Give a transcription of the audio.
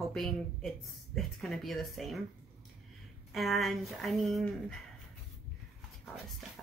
Hoping it's gonna be the same. And I mean, take all this stuff.